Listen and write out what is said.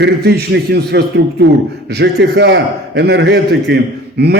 Критичних інфраструктур, ЖКХ, енергетики,